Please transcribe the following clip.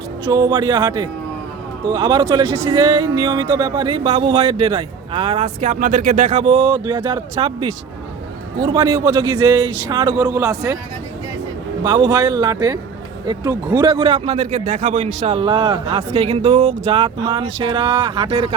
চৌবাড়িয়া হাটে। তো আবারও চলে এসেছি যে নিয়মিত ব্যাপারী বাবু ভাইয়ের ডেরায়। আর আজকে আপনাদেরকে দেখাবো 2026 কুরবানি উপযোগী যে ষাঁড় গরুগুলো আছে বাবু ভাইয়ের লাটে, একটু ঘুরে ঘুরে আপনাদেরকে দেখাবো ইনশাআল্লাহ। আজকে কিন্তু জাত মান সেরা হাটের।